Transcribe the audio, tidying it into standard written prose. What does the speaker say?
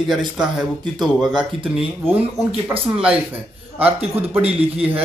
का रिश्ता है वो कितो होगा कितनी, वो उनकी पर्सनल लाइफ है। आरती खुद पढ़ी लिखी है।